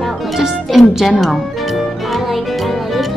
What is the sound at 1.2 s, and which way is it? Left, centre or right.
Music, centre.